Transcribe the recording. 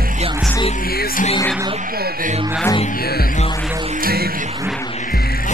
Yeah, I'm sitting here staying up all damn night. Yeah, how I'm gonna make it through.